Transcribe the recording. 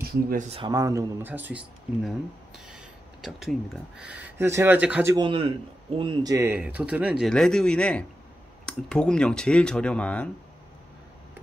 중국에서 4만원 정도면 살 수 있는 짝퉁입니다. 그래서 제가 이제 가지고 오늘 온 이제 도트는 이제 레드윈의 보급형 제일 저렴한.